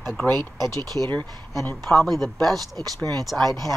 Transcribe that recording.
A great educator, and probably the best experience I'd had.